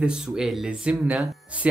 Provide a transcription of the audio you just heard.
السؤال لازمنا.